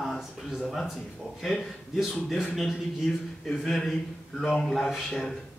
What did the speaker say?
As preservative, okay? This will definitely give a very long life shell.